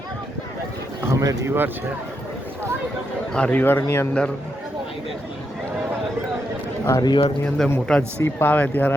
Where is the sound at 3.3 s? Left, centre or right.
Centre.